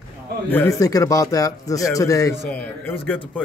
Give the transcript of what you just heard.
Were you thinking about that today? It was good to put.